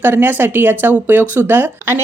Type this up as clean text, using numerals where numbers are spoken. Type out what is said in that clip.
करण्यासाठी याचा उपयोग सुद्धा. आणि.